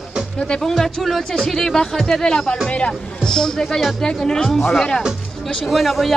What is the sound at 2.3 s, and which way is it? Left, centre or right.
Speech, centre.